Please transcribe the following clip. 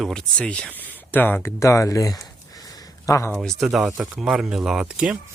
Турцій. Так, далі. Ага, ось додаток мармеладки.